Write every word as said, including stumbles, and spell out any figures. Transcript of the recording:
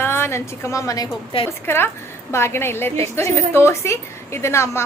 ನನ್ನ ಚಿಕ್ಕಮ್ಮ ಮನೆಗೆ ಹೋಗ್ತಾ ಇಗೋಸ್ಕರ ಬಾಗಿನ ಇಲ್ಲೇ ತೆಗೆದು ನಿಮಗೆ ತೋರಿಸಿ ಇದನ್ನ ಅಮ್ಮ.